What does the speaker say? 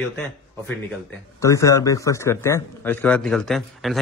होते हैं और फिर निकलते हैं। तो अभी फिलहाल ब्रेकफास्ट करते हैं और इसके बाद निकलते हैं। एंड।